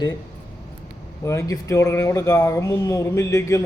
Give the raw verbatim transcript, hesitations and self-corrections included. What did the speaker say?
Gift കൊടുക്കണമെങ്കിൽ കൊടുക്കാം. ആകെ മുന്നൂറ് മില്ലിയൊക്കെ.